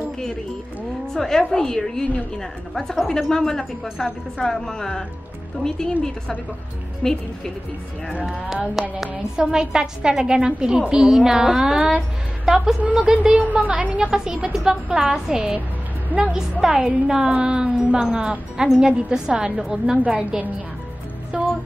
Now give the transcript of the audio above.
Carry. So every year, yun yung inaano ko. At saka pinagmamalaki ko, sabi ko sa mga tumitingin dito, sabi ko, made in Philippines yan. Wow, galing. So, may touch talaga ng Pilipinas. Tapos, maganda yung mga ano niya kasi iba't ibang klase ng style ng mga ano niya dito sa loob ng garden niya. So,